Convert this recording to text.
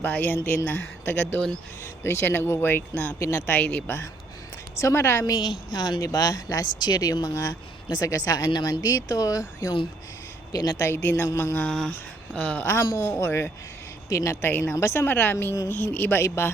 Bayan din na taga doon siya nagwo-work na pinatay, di ba? So marami, di ba? Last year yung mga nasagasaan naman dito, yung pinatay din ng mga amo or pinatay ng basta maraming iba-iba.